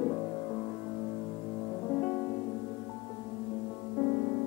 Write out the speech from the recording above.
(no speech)